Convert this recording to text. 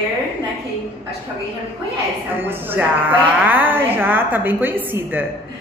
Né, que acho que alguém já me conhece, algumas pessoas já me conhecem, né? Já tá bem conhecida.